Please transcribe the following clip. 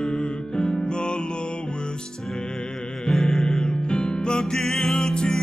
The lowest hell, the guilty.